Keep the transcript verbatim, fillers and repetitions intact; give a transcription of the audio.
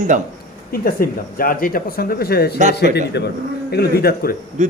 দাম। তিনটা সেম দাম, যার যেটা পছন্দ হবে সে সেটা দাঁত কয়টা? নিতে পারবে। এগুলো দুই দাঁত করে। দুই।